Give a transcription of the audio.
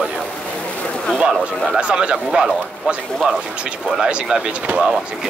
牛肉肉先来，来上面食牛肉炉，我先牛肉炉先吹一波，来先来买一波啊，我先。